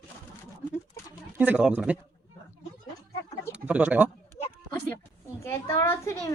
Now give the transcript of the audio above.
흰색이라서 무슨 이게 떨어뜨리면.